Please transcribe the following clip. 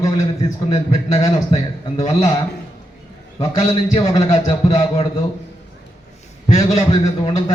తీసుకుని పెట్టినా కానీ వస్తాయి. అందువల్ల ఒకళ్ళ నుంచి ఒకళ్ళకి ఆ జబ్బు రాకూడదు. పేగుల ఉండలు.